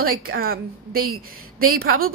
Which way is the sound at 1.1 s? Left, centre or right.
Right.